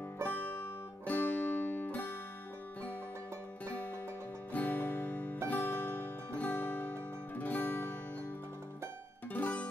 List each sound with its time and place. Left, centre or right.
1.0 s music: left
3.6 s music: left
9.3 s music: left